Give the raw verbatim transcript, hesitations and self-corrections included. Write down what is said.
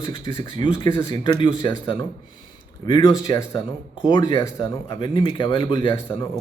Sixty six use cases introduce చేస్తాను, videos చేస్తాను, code చేస్తాను, అవన్నీ మీకు అవైలబుల్ చేస్తాను.